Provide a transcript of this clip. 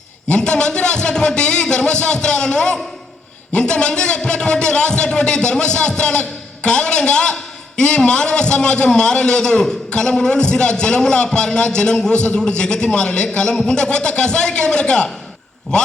ఇంతమంది రాసినటువంటి ధర్మశాస్త్రాలను, ఇంతమంది చెప్పినటువంటి రాసినటువంటి ధర్మశాస్త్రాల కారణంగా ఈ మానవ సమాజం మారలేదు. కలములోని సిరా జలములా పారిన జనం గోసదూడు జగతి మారలే. కలము గుండె కోత కసాయి కేమరక.